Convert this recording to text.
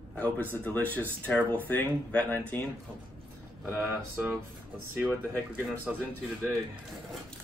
I hope it's a delicious, terrible thing, VAT19. But so let's see what the heck we're getting ourselves into today.